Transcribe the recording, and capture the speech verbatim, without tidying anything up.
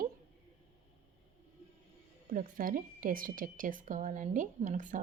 ఇప్పుడు ఒకసారి taste check చేసుకోవాలండి. మనకు.